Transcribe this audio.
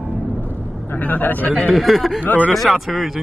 我这下车已经。